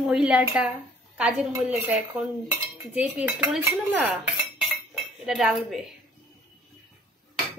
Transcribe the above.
মহিলাটা, কাজের মহিলাটা এখন যে পেস্ট করেছিল না, এটা ডালবে।